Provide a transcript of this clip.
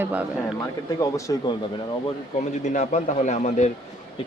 পাবেন। হ্যাঁ, মার্কেট থেকে অবশ্যই কমে পাবেন। আর অবশ্যই কমে যদি না পান তাহলে আমাদের।